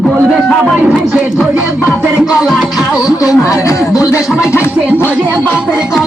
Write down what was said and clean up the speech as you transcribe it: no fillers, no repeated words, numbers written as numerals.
বলবে সবাই খাইছে ধরে বাপের কলা খাও তোমার, বলবে সবাই খাইছে ধরে বাপের কলা।